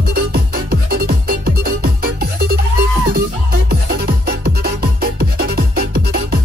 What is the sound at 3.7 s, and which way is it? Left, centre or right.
Music, right.